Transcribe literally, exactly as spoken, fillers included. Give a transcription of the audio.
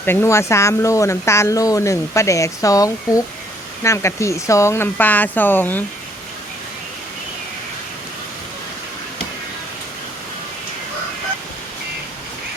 แป้งนัวสามโล น้ำตาลโลหนึ่ง ปลาแดกสองปุก น้ำกะทิสอง น้ำปลาสอง